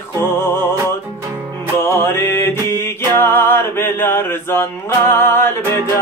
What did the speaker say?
خود، بار دیگر بلرزان قلب.